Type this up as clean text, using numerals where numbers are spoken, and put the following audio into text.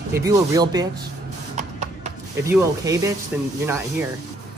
If you a real bitch, if you okay bitch, then you're not here.